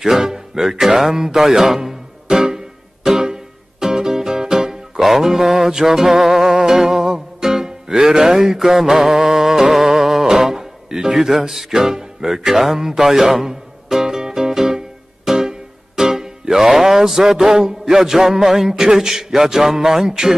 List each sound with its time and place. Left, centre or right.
0.0 s music: centre